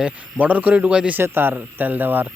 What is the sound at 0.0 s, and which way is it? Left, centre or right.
Speech, centre.